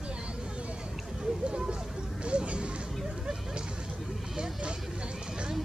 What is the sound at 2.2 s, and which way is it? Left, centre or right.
Music, right.